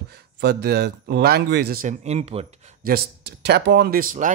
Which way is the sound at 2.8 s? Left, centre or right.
Right.